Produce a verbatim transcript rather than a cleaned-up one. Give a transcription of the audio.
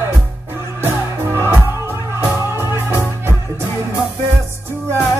I did my best to write.